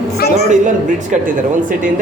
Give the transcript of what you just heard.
ನೋಡಿ, ಇಲ್ಲೊಂದು ಬ್ರಿಡ್ಜ್ ಕಟ್ಟಿದ್ದಾರೆ ಒಂದು ಸಿಟಿಯಿಂದ.